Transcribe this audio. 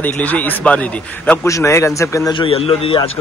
देख लीजिए इस बार दीदी अब कुछ नए कंसेप्ट के अंदर जो येलो दीदी आजकल।